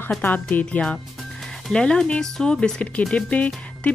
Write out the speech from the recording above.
खिताब दे दिया। लैला ने 100 बिस्किट के डिब्बे।